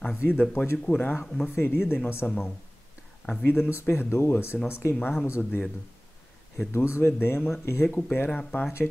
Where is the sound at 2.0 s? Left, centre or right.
Left.